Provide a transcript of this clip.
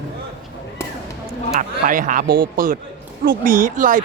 อัดไปหาโบเปิดลูกนี้ไล่